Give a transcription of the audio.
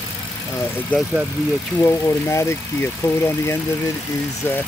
It does have the 2.0 automatic. The code on the end of it is